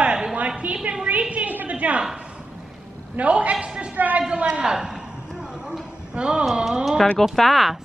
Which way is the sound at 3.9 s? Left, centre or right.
Right.